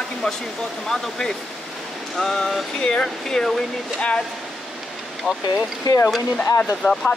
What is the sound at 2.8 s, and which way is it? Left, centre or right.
Speech, left.